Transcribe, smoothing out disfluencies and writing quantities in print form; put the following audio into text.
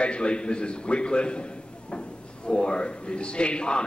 Congratulate Mrs. Wickliffe for the distinct honor.